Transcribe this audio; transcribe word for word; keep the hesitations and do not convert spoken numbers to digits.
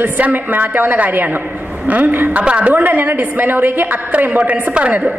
ചികിത്സിച്ചാൽ മാറ്റാവുന്ന കാര്യമാണ്. ഉം. അപ്പൊ അതുകൊണ്ട് തന്നെയാണ് ഡിസ്മെനോറിയക്ക് അത്ര ഇമ്പോർട്ടൻസ് പറഞ്ഞത്.